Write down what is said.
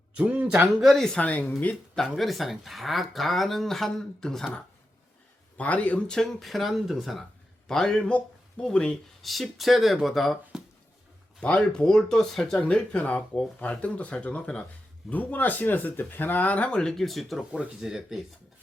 중장거리 산행 및 단거리 산행 다 가능한 등산화. 발이 엄청 편한 등산화. 발목 부분이 10세대보다 발볼도 살짝 넓혀놨고 발등도 살짝 높여놨고 누구나 신었을 때 편안함을 느낄 수 있도록 그렇게 제작되어 있습니다.